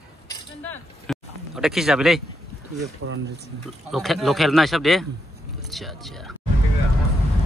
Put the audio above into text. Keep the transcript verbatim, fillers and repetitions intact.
ওটা কি যাবে রে? লোকেল লোকেল না সব দে। আচ্ছা আচ্ছা।